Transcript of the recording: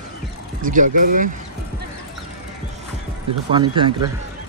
जी क्या कर रहे हैं? देखो पानी फेंक रहा है।